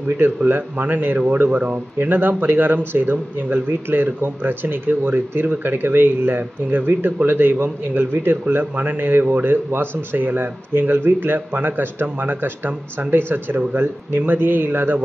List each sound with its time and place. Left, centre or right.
0.5 s speech: right